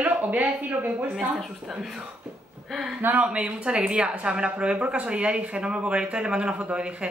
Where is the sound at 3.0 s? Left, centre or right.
Right.